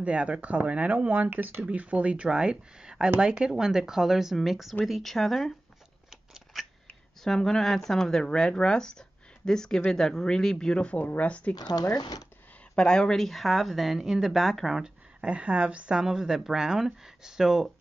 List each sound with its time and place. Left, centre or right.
0.0 s speech: right; by 5.5 s centre
6.3 s scissors: centre
7.2 s a woman's voice: centre
10.9 s speech: left
12.7 s speech: centre
14.8 s speech: right
16.0 s speech: centre